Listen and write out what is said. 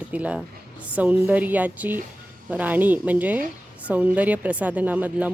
तिला सौंदर्याची राणी म्हणजे सौंदर्य प्रसाधनामधला.